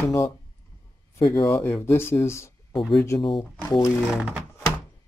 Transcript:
Cannot figure out if this is original OEM.